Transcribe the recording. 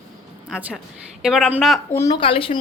আচ্ছা, এবার আমরা অন্য কালেকশন।